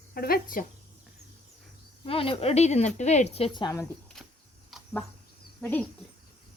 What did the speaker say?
അവിടെ വെച്ചോ മോന്, ഇവിടെ ഇരുന്നിട്ട് മേടിച്ച് വെച്ചാൽ മതി. ബാ, ഇവിടെ ഇരിക്കും.